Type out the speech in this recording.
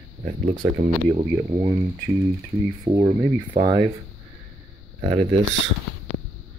It looks like I'm going to be able to get 1, 2, 3, 4, maybe 5 out of this.